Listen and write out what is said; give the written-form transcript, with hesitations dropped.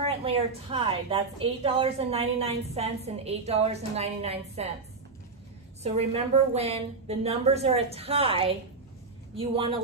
Currently are tied. That's $8.99 and $8.99. So remember, when the numbers are a tie, you want to